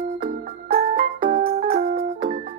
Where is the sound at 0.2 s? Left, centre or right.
Right.